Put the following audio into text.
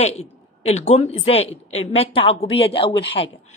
زائد ما التعجبية دي أول حاجة.